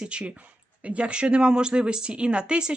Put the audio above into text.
Якщо нема можливості і на 1000.